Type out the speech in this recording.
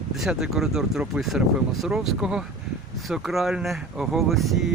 10-й коридор тропи Серафима Саровського, Сакральне Голосіїво.